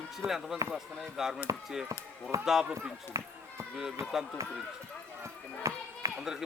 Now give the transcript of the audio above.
పింఛన్లు ఎంతమందికి వస్తున్నాయి? గవర్నమెంట్ ఇచ్చే వృద్ధాప్య పింఛను, వితంతు పింఛను అందరికీ.